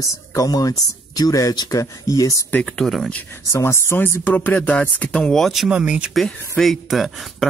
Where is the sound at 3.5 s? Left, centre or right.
Left.